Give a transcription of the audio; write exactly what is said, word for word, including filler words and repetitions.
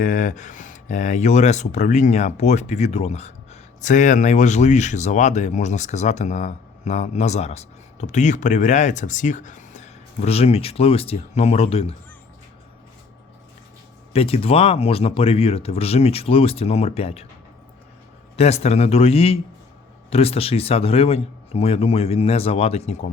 E L R S управління по F P V дронах. Це найважливіші завади, можна сказати, на, на, на зараз. Тобто їх перевіряється всіх в режимі чутливості номер один. п'ять і два можна перевірити в режимі чутливості номер п'ять. Тестер недорогий, триста шістдесят гривень, тому я думаю, він не завадить нікому.